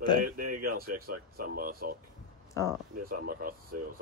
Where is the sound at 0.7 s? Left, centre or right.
Right.